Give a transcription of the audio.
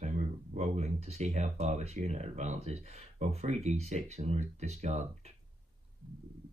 When rolling to see how far this unit advances, roll 3d6 and discard.